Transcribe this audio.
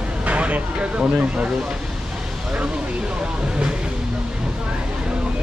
Morning. Morning. Okay.